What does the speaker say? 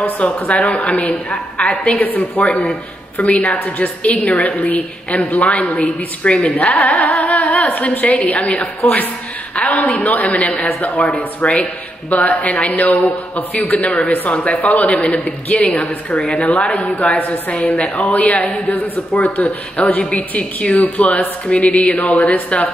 Also, because I think it's important for me not to just ignorantly and blindly be screaming, ah, Slim Shady. I mean, of course, I only know Eminem as the artist, right? And I know a few good number of his songs. I followed him in the beginning of his career, and a lot of you guys are saying that, oh yeah, he doesn't support the LGBTQ plus community and all of this stuff.